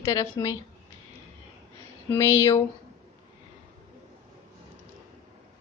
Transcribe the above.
तरफ में मेयो।